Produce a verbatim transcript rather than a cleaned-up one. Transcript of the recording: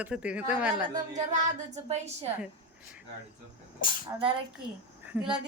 होती मी तुम्हाला. तुमच्या राधूच पैसे. गाडी चोपड्यात. जरा की तिला.